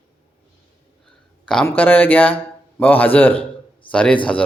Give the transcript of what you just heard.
काम करायला घ्या भाऊ, हजर, सारेच हजर.